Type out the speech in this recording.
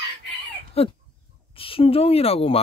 순종이라고.